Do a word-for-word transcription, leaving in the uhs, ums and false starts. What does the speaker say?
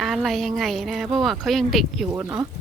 อะไรยังไงนะคะเพราะว่าเขายังเด็กอยู่เนาะ